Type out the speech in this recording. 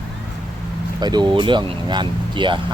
ไปดูเรื่องงานเกียร์